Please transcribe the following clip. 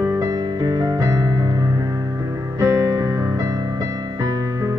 (no speech)